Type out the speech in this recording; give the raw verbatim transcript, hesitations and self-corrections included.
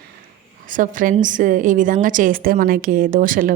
So friends, ఈ విధంగా చేస్తే మనకి దోశలు.